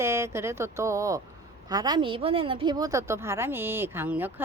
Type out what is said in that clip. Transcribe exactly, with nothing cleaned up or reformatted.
그래도 또 바람이 이번에는 비보다 또 바람이 강력하.